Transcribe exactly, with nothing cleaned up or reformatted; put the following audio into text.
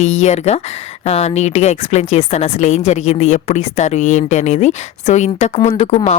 క్లియర్గా నీట్గా ఎక్స్ప్లెయిన్ చేస్తాను, అసలు ఏం జరిగింది, ఎప్పుడు ఇస్తారు, ఏంటి అనేది. సో ఇంతకు ముందుకు మా